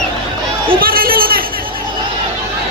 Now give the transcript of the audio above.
उभा राहिलेला नाही.